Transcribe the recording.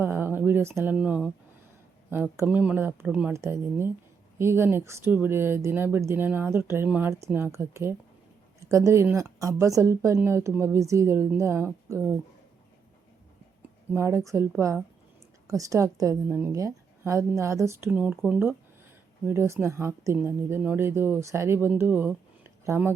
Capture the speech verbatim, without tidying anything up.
ವೀಡಿಯೋಸ್ನೆಲ್ಲನೂ ಕಮ್ಮಿ ಮಾಡೋದು ಅಪ್ಲೋಡ್ ಮಾಡ್ತಾಯಿದ್ದೀನಿ. ಈಗ ನೆಕ್ಸ್ಟು ಬಿಡಿ ದಿನ ಬಿಟ್ಟು ದಿನನಾದರೂ ಟ್ರೈ ಮಾಡ್ತೀನಿ ಹಾಕೋಕ್ಕೆ. ಯಾಕಂದರೆ ಇನ್ನು ಹಬ್ಬ ಸ್ವಲ್ಪ ಇನ್ನೂ ತುಂಬ ಬ್ಯುಸಿ ಇರೋದ್ರಿಂದ ಮಾಡೋಕ್ಕೆ ಸ್ವಲ್ಪ ಕಷ್ಟ ಆಗ್ತಾಯಿದೆ ನನಗೆ. ಆದ್ದರಿಂದ ಆದಷ್ಟು ನೋಡಿಕೊಂಡು ವೀಡಿಯೋಸ್ನ ಹಾಕ್ತೀನಿ ನಾನು. ಇದು ನೋಡಿ, ಇದು ಸ್ಯಾರಿ ಬಂದು ರಾಮ.